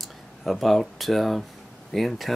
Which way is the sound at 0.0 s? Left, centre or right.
Centre.